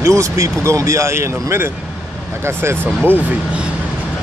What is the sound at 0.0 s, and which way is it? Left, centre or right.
Speech, right.